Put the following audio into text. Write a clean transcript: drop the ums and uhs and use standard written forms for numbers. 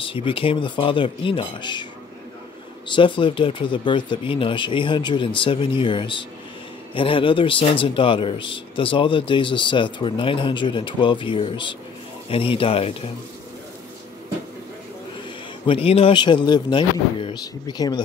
He became the father of Enosh. Seth lived after the birth of Enosh 807 years, and had other sons and daughters. Thus all the days of Seth were 912 years, and he died. When Enosh had lived 90 years, he became the